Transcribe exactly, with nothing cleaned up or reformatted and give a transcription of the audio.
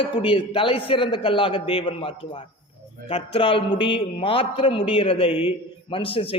கூடிய தலை சிறந்த கல்லாக தேவன் மாற்றுவார். கர்த்தரால் முடி மாத்திரம் முடிகிறதை மனுஷன்.